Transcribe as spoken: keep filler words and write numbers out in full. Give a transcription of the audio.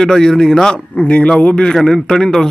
இருந்தீங்கன்னா, ஓகேங்களா, O B C candidate thirteen thousand.